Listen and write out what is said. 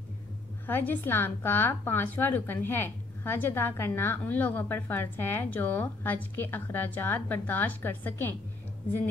हज इस्लाम का पांचवा रुकन है। हज अदा करना उन लोगों पर फ़र्ज़ है जो हज के अखराजात बर्दाश्त कर सकें।